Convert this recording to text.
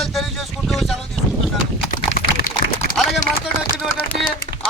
తెలియజేసుకుంటూ సెలవు తీసుకుంటున్నాను. అలాగే మనతో వచ్చినటువంటి.